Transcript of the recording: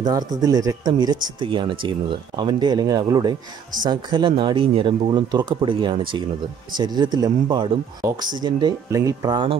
യഥാർത്ഥത്തിൽ രക്തം ഇരച്ചെത്തുകയാണ് ചെയ്യുന്നത്. അവൻ്റെ അല്ലെങ്കിൽ അവളുടെ സകല നാഡീ ഞരമ്പുകളും തുറക്കപ്പെടുകയാണ് ചെയ്യുന്നത്. ശരീരത്തിലെമ്പാടും ഓക്സിജൻ്റെ അല്ലെങ്കിൽ പ്രാണ.